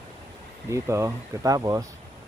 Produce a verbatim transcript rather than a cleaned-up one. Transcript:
Dito, katapos.